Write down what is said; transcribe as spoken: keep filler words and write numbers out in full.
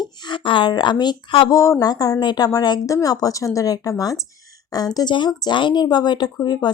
আর আমি খাবো না, কারণ এটা আমার একদমই অপছন্দের একটা মাছ। তো যাই হোক, জাইনের বাবা এটা খুবই।